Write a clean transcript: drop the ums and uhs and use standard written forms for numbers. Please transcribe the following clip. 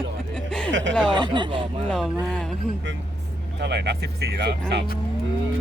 หล่อหล่อมาก เพิ่งเท่าไหร่นะ14แล้วครับ อ๋อ